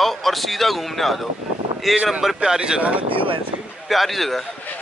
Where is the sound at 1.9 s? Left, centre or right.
Right.